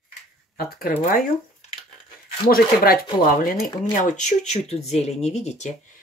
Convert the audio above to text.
Открываю. Можете брать плавленый. У меня вот чуть-чуть тут зелени, видите?